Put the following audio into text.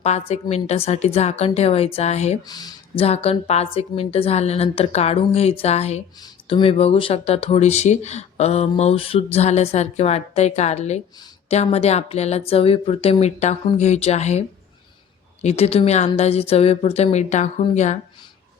5-1 मिनटासाठी झाकण ठेवायचं आहे. झाकण 5-1 मिनटं झाल्यानंतर काढून घ्यायचं आहे. तुम्ही बघू शकता थोडीशी मऊसूत झाल्यासारखे वाटतंय कारले. त्यामध्ये आपल्याला चवीपुरते मीठ टाकून घ्यायचे आहे. इथे तुम्ही अंदाजे चवीपुरते मीठ टाकून घ्या.